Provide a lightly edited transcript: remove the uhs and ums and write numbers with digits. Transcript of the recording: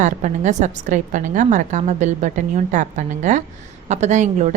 Share பண்ணுங்கள், subscribe பண்ணுங்கள், மறக்காமல் பெல் பட்டனையும் டேப் பண்ணுங்கள். அப்போ தான் எங்களோட